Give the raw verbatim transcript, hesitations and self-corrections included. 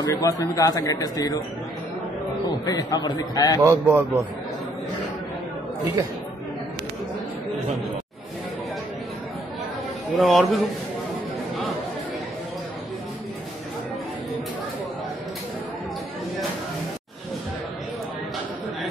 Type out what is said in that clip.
Big boss में भी कहा था ग्रेटेस्ट हीरो, तो यहाँ पर दिखाया है। बहुत बहुत बहुत ठीक है। पूरा और भी।